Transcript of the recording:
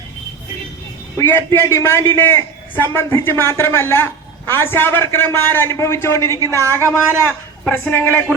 ഉയർത്തിയ ഡിമാൻഡിനെ സംബന്ധിച്ച് മാത്രമല്ല, ആശാവർക്കർമാർ അനുഭവിച്ചുകൊണ്ടിരിക്കുന്ന ആകമാന പ്രശ്നങ്ങളെ.